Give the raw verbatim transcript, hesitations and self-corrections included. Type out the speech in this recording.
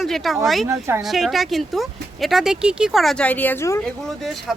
যেটা হয় Original চায়নাটা। সেইটা কিন্তু। এটা দিয়ে কি কি করা যায় রিয়াজুল? এগুলো দিয়ে।